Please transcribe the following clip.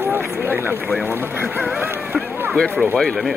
I'll have to buy one. Wait for a while, anyway.